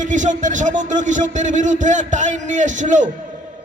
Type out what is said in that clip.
কৃষকদের, সমগ্র কৃষকদের বিরুদ্ধে একটা আইন নিয়ে এসেছিল।